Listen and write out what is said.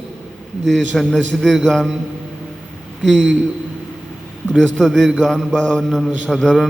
যে সন্ন্যাসীদের গান কি গৃহস্থদের গান বা অন্যান্য সাধারণ।